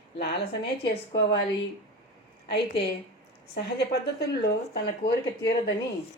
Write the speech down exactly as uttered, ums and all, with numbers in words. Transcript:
లాలసనే చేసుకోవాలి. అయితే సహజ పద్ధతుల్లో తన కోరిక తీరదని.